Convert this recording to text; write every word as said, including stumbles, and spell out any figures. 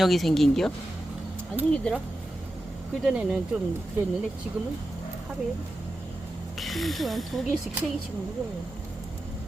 여기 생긴겨? 안 생기더라. 그전에는 좀 그랬는데 지금은 하루에 최소한 두 개씩 세 개씩 먹어요.